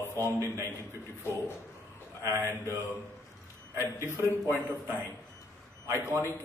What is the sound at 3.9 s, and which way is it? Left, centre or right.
Speech, left.